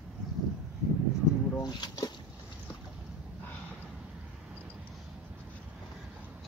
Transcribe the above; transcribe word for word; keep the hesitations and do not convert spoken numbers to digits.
Es tiburón.